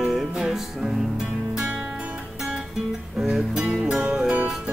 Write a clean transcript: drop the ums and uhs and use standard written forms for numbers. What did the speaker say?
Emoção é tua esta.